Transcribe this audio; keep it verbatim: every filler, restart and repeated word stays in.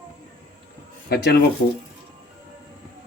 పచ్చెనపప్పు.